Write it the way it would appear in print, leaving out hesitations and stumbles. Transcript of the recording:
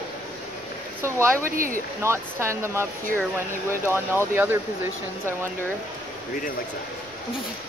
So why would he not stand them up here when he would on all the other positions, I wonder? Maybe he didn't like Zach.